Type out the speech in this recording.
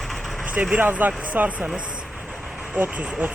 İşte biraz daha kısarsanız 30.